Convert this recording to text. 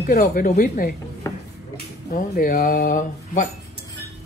Kết hợp với đồ bít này đó, để vặn.